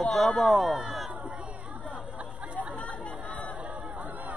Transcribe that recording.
Foul ball.